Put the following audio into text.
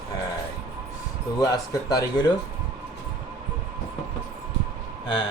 হ্যাঁ, তবু আজকের তারিখ হলো, হ্যাঁ।